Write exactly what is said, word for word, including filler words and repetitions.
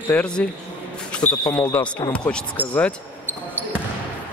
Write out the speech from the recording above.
Терзи что-то по-молдавски нам хочет сказать.